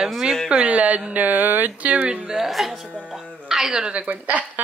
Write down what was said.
Mami por la noche, ¿verdad? Eso no se cuenta. Ay, eso no se cuenta.